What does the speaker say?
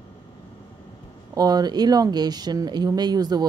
Or elongation, you may use the word.